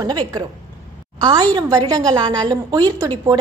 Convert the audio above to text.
ஒன்று வைக்கிறோம். 1000 வருடங்கள் ஆனாலும் உயிர் துடிப்போடு.